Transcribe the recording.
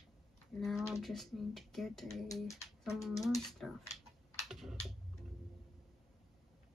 Now I just need to get some more stuff.